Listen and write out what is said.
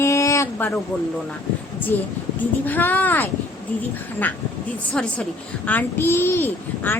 একবারও বললো না যে দিদি ভাই, দিদি না, sorry sorry, aunty.